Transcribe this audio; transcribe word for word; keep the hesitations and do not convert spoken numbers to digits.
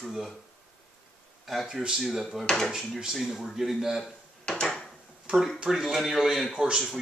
For the accuracy of that vibration, you're seeing that we're getting that pretty, pretty linearly, and of course if we